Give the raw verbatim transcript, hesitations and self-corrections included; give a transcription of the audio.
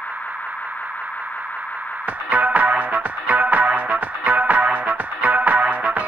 (no speech)